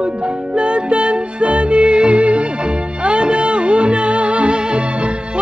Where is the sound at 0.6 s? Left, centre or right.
Right.